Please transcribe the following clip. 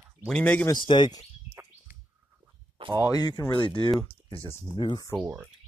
When you make a mistake, all you can really do is just move forward.